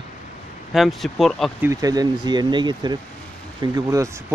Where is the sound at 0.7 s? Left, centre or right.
Centre.